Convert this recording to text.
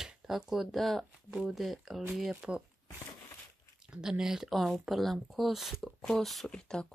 Tako da bude lijepo, da ne uprljam kosu i tako.